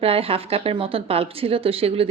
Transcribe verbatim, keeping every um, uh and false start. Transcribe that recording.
প্রায় হাফ কাপের মতন পাল্প ছিল, তো সেগুলো।